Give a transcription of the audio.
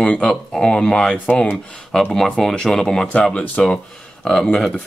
Up on my phone, but my phone is showing up on my tablet, so I'm gonna have to.